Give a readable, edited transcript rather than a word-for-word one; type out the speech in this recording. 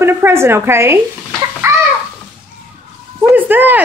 Open a present, okay? What is that?